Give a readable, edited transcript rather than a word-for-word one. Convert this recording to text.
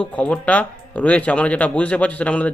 খবরটা রয়েছে। আমরা যেটা বুঝতে পারছি সেটা আমাদের।